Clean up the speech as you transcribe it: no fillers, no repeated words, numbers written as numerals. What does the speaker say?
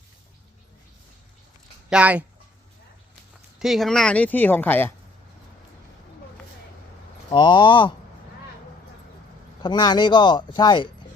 ยาย ที่ข้างหน้านี่ที่ของใครอ่ะ อ๋อ ข้างหน้านี่ก็ใช่